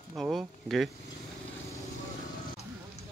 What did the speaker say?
Oh, nggih.